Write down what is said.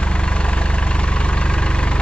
(no speech)